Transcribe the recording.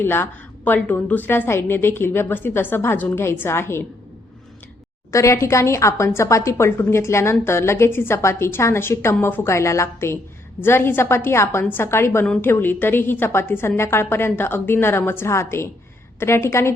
पलटून दुसऱ्या साईडने देखील व्यवस्थित असं भाजून घ्यायचं आहे. तर या ठिकाणी आपण चपाती पलटून घेतल्यानंतर लगेच ही चपाती छान अशी टम्म फुगायला लागते. जर ही चपाती आपण सकाळी बनवून ठेवली तरी ही चपाती संध्याकाळपर्यंत अगदी नरमच राहते. तर या ठिकाणी.